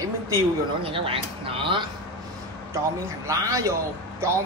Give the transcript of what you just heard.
Miếng tiêu vô nữa nha các bạn. Đó, cho miếng hành lá vô, cho.